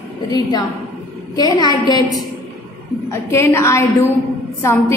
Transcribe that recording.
Rita, can I do something?